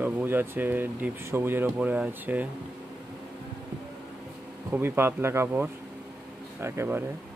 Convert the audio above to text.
সবুজ আছে, ডিপ সবুজের ওপরে আছে, খুবই পাতলা কাপড় একেবারে।